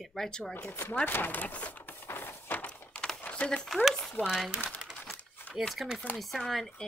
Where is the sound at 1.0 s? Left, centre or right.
Left.